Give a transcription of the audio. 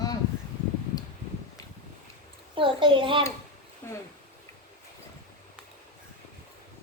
เหลือสี่แท่ง อืม